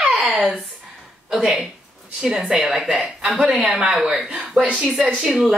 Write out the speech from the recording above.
Yes! Okay, she didn't say it like that. I'm putting it in my word. But she said she